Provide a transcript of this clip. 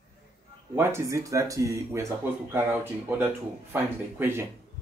What is it that we are supposed to carry out in order to find the equation?